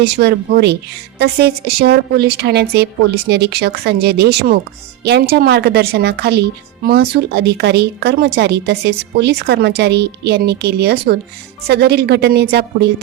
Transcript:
सिद्धेश्वर भोरे तसेच शहर पोलीस ठाण्याचे पोलीस निरीक्षक संजय देशमुख यांच्या मार्गदर्शनाखाली महसूल अधिकारी, कर्मचारी तसेच पोलीस कर्मचारी यांनी केली असून सदरील घटनेचा पुढील.